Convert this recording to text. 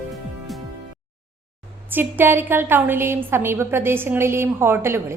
ചിറ്റാരിക്കാൽ ടൗണിലെയും സമീപ പ്രദേശങ്ങളിലെയും ഹോട്ടലുകളിൽ.